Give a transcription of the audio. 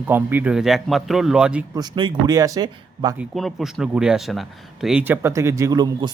Complete হয়ে গেছে। একমাত্র লজিক প্রশ্নই ঘুরে আসে, বাকি কোনো প্রশ্ন ঘুরে আসে না। তো এই চ্যাপ্টার থেকে যেগুলো মুখস্থ।